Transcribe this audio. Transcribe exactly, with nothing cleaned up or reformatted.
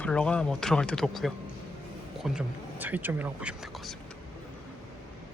컬러가 뭐 들어갈 때도 없고요. 그건 좀 차이점이라고 보시면 될 것 같습니다.